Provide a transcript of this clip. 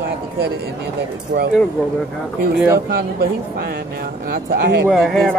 Have to cut it and then let it grow. It'll grow back out. He was self-conscious, but he's fine now. And I had this.